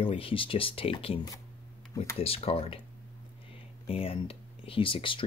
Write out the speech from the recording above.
Really, he's just taking with this card. And he's extremely.